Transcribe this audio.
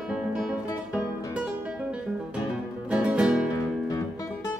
(no speech)